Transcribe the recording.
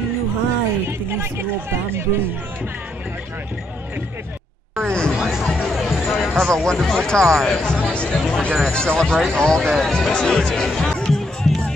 You hide beneath your bamboo? Have a wonderful time. We're going to celebrate all day.